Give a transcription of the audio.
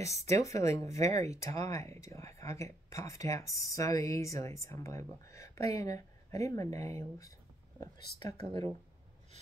Still feeling very tired. Like, I get puffed out so easily. It's unbelievable. But, you know, I did my nails. I stuck a little.